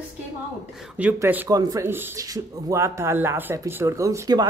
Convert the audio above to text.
Came out. जो press conference हुआ था लास्ट एपिसोड का, उसके बाद।